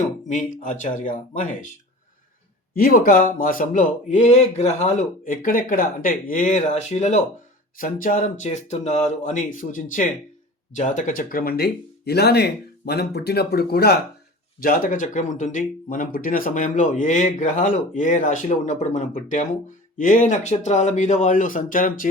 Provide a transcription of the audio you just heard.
మీ ఆచార్య మహేష్. ఈ ఒక మాసంలో ఏ ఏ గ్రహాలు ఎక్కడెక్కడ అంటే ఏ ఏ రాశిలలో సంచారం చేస్తున్నారు అని సూచించే జాతక చక్రం అండి. ఇలానే మనం పుట్టినప్పుడు కూడా జాతక చక్రం ఉంటుంది. మనం పుట్టిన సమయంలో ఏ ఏ గ్రహాలు ఏ ఏ రాశిలో ఉన్నప్పుడు మనం పుట్టాము, ఏ ఏ నక్షత్రాల మీద వాళ్ళు సంచారం.